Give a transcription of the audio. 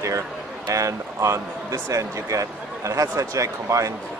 Here, and on this end you get a headset jack combined.